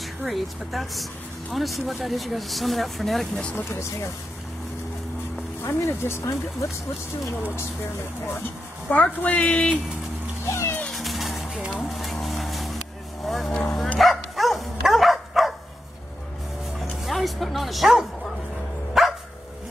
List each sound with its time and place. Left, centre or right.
0.0 s speech: centre
3.3 s speech: centre
5.6 s speech: left
8.3 s speech: left
10.4 s music: left
10.9 s music: centre
11.7 s a sound: centre
13.2 s vehicle: centre
13.9 s dog: centre
17.0 s bow-wow: centre
19.0 s dog: centre